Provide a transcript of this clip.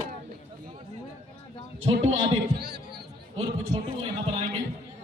छोटू आदित्य उर्फ छोटू यहाँ पर आएंगे।